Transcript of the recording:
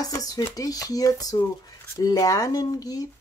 Was es für dich hier zu lernen gibt.